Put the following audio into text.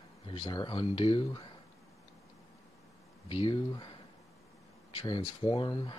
There's our undo, view, transform.